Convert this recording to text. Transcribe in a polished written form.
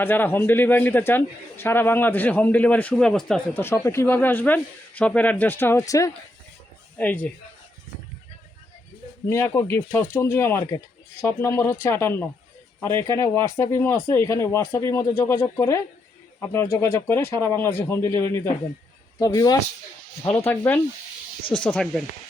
আর যারা home delivery নিতে চান, সারা বাংলাদেশে হোম ডেলিভারি সুব্যবস্থা আছে। তো শপে কীভাবে আসবেন? শপের অ্যাড্রেসটা হচ্ছে এই যে Miyako gift house, Chandrima market, shop number হচ্ছে 58। আর এখানে হোয়াটসঅ্যাপ ইমো আছে, এখানে হোয়াটসঅ্যাপ ইমোতে যোগাযোগ করে আপনারা যোগাযোগ করে সারা বাংলাদেশে হোম ডেলিভারি নিতে পারবেন। তো ভিউয়ার্স, ভালো থাকবেন, সুস্থ থাকবেন।